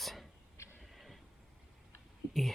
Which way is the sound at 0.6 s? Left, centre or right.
Left.